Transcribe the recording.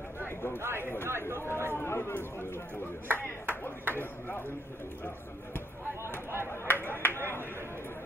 Da li su imali 5 poena, koliko je osvojilo Polija?